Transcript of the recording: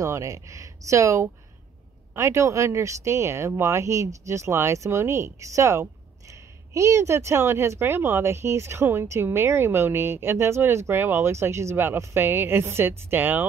On it. So I don't understand why he just lies to Monique. So he ends up telling his grandma that he's going to marry Monique, and that's when his grandma looks like she's about to faint and sits down.